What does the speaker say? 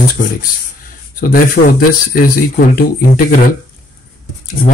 Squared x. So therefore this is equal to integral 1.